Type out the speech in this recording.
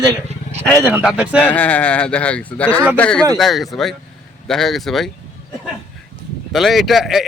এই দেখেন দাঁত দেখছেন? হ্যাঁ, দেখা গেছে, দেখা গেছে, দেখা গেছে, দেখা গেছে ভাই, দেখা গেছে ভাই। তাহলে এটা।